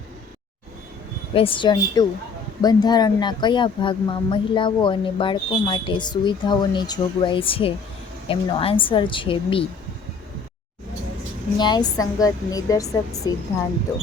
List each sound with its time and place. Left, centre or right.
1.3 s speech: left
11.5 s a woman's voice: centre